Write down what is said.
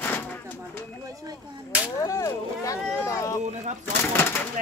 เราจะมาร่วมด้วยช่วยกัน ดูนะครับสวแข็งแรง